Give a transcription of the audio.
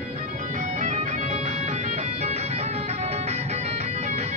(no speech)